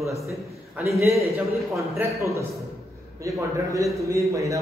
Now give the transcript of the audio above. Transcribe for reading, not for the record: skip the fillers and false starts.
असते आणि हे याच्यामध्ये कॉन्ट्रॅक्ट होत असतं. म्हणजे कॉन्ट्रॅक्ट म्हणजे तुम्ही महिना.